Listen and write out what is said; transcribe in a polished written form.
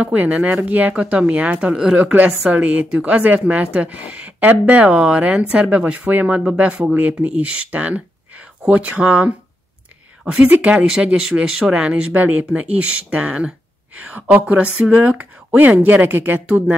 Olyan energiákat, ami által örök lesz a létük. Azért, mert ebbe a rendszerbe vagy folyamatba be fog lépni Isten. Hogyha a fizikális egyesülés során is belépne Isten, akkor a szülők olyan gyerekeket tudnának